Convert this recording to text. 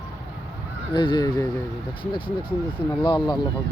এই যে এই যে এই যে এই যে দেখছেন দেখছেন দেখছেন দেখছেন, আল্লাহ আল্লাহ আল্লাহ।